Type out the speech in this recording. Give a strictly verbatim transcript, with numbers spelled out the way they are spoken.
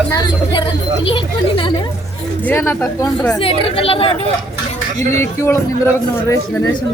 ನಾನು. ಏನ ತಕೊಂಡ್ರ? ಇಲ್ಲಿ ಕ್ಯೂ ಒಳಗ್ ನಿಂದ್ರಬೇಕು ನೋಡ್ರಿ ಗಣೇಶನ.